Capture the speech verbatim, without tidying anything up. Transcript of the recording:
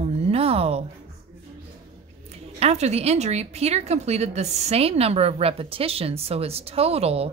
No. After the injury, Peter completed the same number of repetitions, so his total